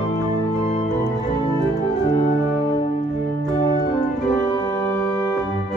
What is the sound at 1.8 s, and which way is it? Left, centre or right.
Organ, centre.